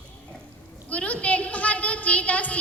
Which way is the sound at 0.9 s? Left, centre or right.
Left.